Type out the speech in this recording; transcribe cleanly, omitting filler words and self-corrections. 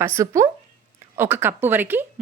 పసుపు, ఒక కప్పు వరకు.